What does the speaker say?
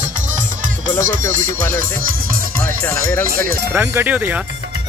صبح لڳو پيو بيوٽي پارلر تي ماشاءالله. ڀئي رنگ ڪڍيو، رنگ ڪڍيو اٿئي. ها.